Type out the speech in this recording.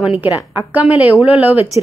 கவனிக்கிறேன். அக்கா மேல எவ்வளோ லவ் வச்சிருக்கேன்.